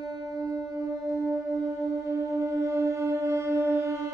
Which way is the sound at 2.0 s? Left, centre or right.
Right.